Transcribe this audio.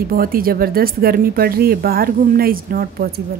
बहुत ही ज़बरदस्त गर्मी पड़ रही है, बाहर घूमना is not possible.